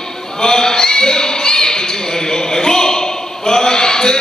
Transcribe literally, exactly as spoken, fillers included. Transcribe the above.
バッテン、バッテンチーム入るよ。はい、ゴー。バッテン。